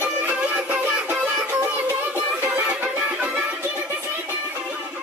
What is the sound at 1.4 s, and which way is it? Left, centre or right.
Music, right.